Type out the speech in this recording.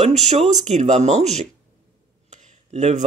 Bonne chose qu'il va manger. Le